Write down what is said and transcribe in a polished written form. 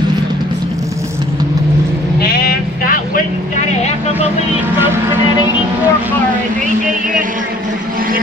And Scott Whitten's got a heck of a lead, folks, in that 84 car as A.J. Andrews.